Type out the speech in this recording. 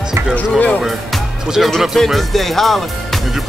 What's going on, man? What you guys been up to, man? Day, holla.